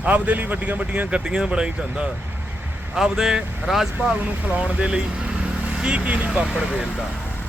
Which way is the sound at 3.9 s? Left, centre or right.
Centre.